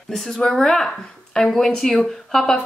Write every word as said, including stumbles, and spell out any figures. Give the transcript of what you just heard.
This is where we're at. I'm going to hop off.